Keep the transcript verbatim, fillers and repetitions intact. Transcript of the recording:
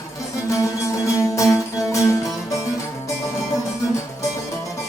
(no speech)